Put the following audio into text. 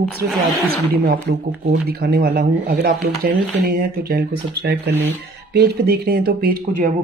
खूबसूरत आज की इस वीडियो में आप लोगों को कोट दिखाने वाला हूं। अगर आप लोग चैनल पे नए हैं तो चैनल को सब्सक्राइब कर लें, पेज पे देख रहे हैं तो पेज को जो है वो।